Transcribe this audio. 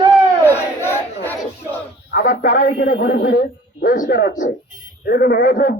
আবার তারা এখানে ঘুরে ফিরে বহিষ্কার হচ্ছে। এরকম অযোগ্য।